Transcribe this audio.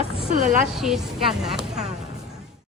มอสซาเรลล่าชีสกันนะคะ